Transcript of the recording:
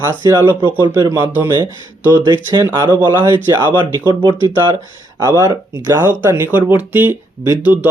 হাসির আলো প্রকল্পের মাধ্যমে। তো দেখছেন, আরও বলা হয়েছে আবার গ্রাহক তার নিকটবর্তী বিদ্যুৎ।